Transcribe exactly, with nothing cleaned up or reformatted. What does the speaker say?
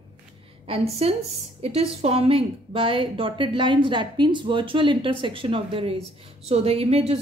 And since it is forming by dotted lines, that means virtual intersection of the rays. So the image is